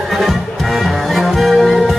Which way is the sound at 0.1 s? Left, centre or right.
Centre.